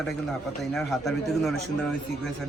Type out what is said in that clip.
এটা কিন্তু হাপাতা ইনার, হাতার ভিতরে কিন্তু অনেক সুন্দরভাবে সিকোয়েন্স।